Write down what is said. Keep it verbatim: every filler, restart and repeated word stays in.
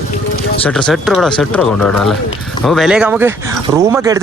Sweater sweater ഇവിടെ സ്വെറ്ററൊക്കെ കൊണ്ടുപോകണം അല്ലേ? നമുക്ക് വിലയൊക്കെ നമുക്ക് റൂമൊക്കെ എടുത്ത്.